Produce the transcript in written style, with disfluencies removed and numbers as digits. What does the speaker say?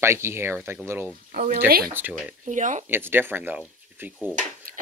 Spiky hair with like a little difference to it. We don't? Yeah, it's different though. It's pretty cool.